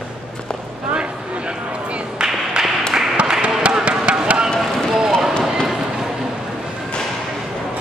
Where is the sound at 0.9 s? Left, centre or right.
Right.